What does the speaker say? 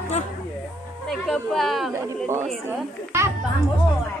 Tega banget. Udah di posin.